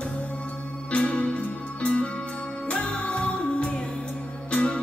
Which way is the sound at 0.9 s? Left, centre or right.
Left.